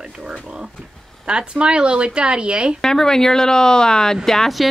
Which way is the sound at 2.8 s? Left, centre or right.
Centre.